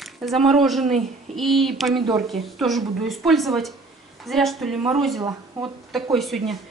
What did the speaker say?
замороженный и помидорки тоже буду использовать. Зря, что ли, морозила. Вот такой сегодня.